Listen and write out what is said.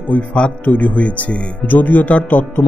ওই ফাঁক তৈরি হয়েছে। যদিও তার তত্ত্ব।